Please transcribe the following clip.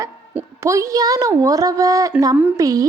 பொய்யான உறவை நம்பி.